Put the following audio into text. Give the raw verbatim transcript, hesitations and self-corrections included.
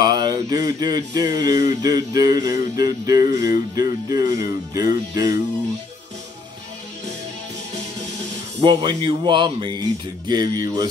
Do do do do do do do do do do do do do do. Well, when you want me to give you a